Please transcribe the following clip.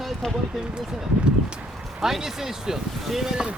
Tabanı temizlesene. Hangisini istiyorsun? Şeyi verelim.